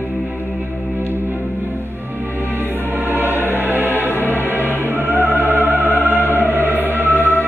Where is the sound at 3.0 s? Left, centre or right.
Right.